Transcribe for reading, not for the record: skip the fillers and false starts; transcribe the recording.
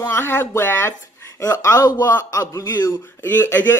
One had grass, and all one are blue, and then.